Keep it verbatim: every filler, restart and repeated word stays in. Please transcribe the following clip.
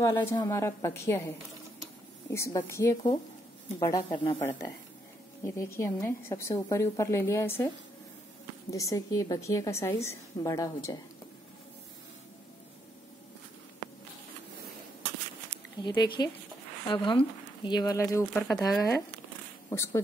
वाला जो हमारा बखिया है, इस बखिए को बड़ा करना पड़ता है। ये देखिए हमने सबसे ऊपर ही ऊपर ले लिया इसे, जिससे कि बखिए का साइज बड़ा हो जाए। ये देखिए अब हम ये वाला जो ऊपर का धागा है उसको।